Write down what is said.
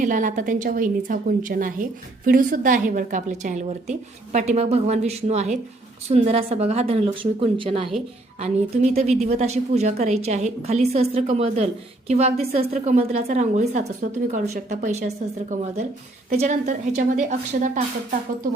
आणि आता त्यांच्या वहिनीचा कुंचन आहे. व्हिडिओसुद्धा आहे बरं का आपल्या चॅनलवरती. पाठीमाग भगवान विष्णू आहेत. सुंदर असा बघा हा धनलक्ष्मी कुंचन आहे. आणि तुम्ही इथं विधिवत अशी पूजा करायची आहे. खाली सहस्त्र कमळदल किंवा अगदी सहस्त्र कमळदलाचा रांगोळी साचा सुद्धा तुम्ही काढू शकता, पैशा सहस्त्र कमळदल. त्याच्यानंतर ह्याच्यामध्ये अक्षदा टाकत टाकत तुम्हाला.